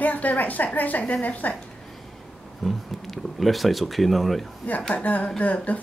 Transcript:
Then after right side, then left side. Left side is okay now, right? Yeah, but the